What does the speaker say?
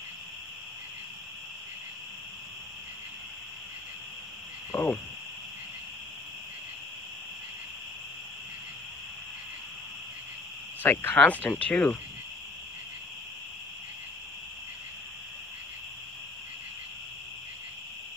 Whoa. It's like constant, too.